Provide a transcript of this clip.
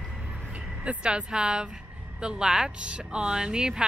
This does have the latch on the